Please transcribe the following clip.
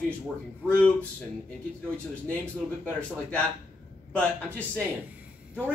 To work in groups and get to know each other's names a little bit better, stuff like that. But I'm just saying, don't.